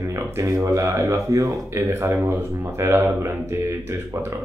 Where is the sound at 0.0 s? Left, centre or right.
Right.